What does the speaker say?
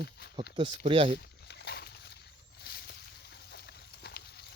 फक्त स्प्रे आहे.